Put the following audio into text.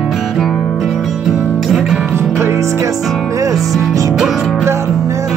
Plays castanets, she works without a net.